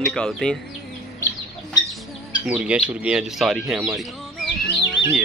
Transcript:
निकालते हैं मुर्गियाँ शुर्गियाँ जो सारी हैं हमारी। ये।